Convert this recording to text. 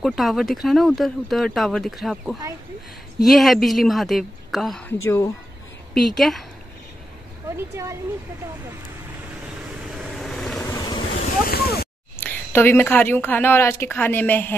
आपको टावर दिख रहा है ना, उधर उधर टावर दिख रहा है आपको। ये है बिजली महादेव का जो पीक है। और नीचे वाले नहीं। तो अभी मैं खा रही हूँ खाना, और आज के खाने में है।